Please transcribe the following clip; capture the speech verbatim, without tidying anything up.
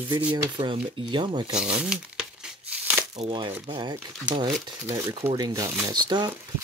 Video from Yamacon a while back, but that recording got messed up.